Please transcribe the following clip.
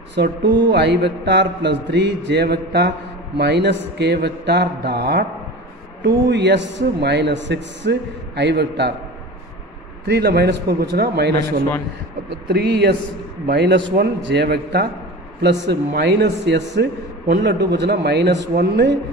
So 2 i vector plus 3 j vector minus k vector dot 2s minus 6 i vector. த்ரீல minus four போச்சுன்னா minus one. அப்போ 3s minus 1 j vector plus minus s, ஒன்றில் two போச்சுன்னா minus ஒன்று.